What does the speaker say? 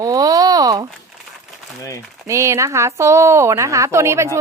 นี่ นี่นะคะ โซ่นะคะ ตัวนี้เป็นชุด